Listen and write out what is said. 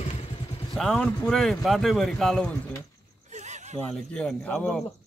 Sound पुरै बाटैभरि कालो हुन्छ। उहाँले के गर्ने अब?